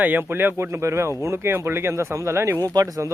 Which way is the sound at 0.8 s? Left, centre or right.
Right.